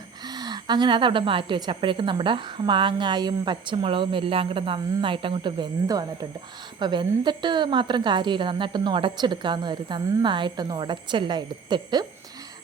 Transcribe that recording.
അങ്ങനെ അതവിടെ മാറ്റി വെച്ച് അപ്പോഴേക്കും നമ്മുടെ മാങ്ങായും പച്ചമുളകും എല്ലാം കൂടെ നന്നായിട്ട് അങ്ങോട്ട് വെന്ത് വന്നിട്ടുണ്ട്. അപ്പോൾ വെന്തിട്ട് മാത്രം കാര്യമില്ല, നന്നായിട്ടൊന്ന് ഉടച്ചെടുക്കാമെന്ന് കരുതി നന്നായിട്ടൊന്ന് ഉടച്ചെല്ലാം എടുത്തിട്ട്.